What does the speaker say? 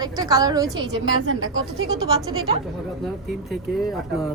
একটা কালার রয়েছে এই যে ম্যাজেন্টা। কত থেকে কত বাচ্চাদের এটা? এটা হবে আপনার 3 থেকে আপনার।